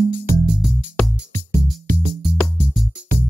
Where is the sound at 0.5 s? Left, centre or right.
Centre.